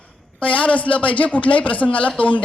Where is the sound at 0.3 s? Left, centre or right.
Left.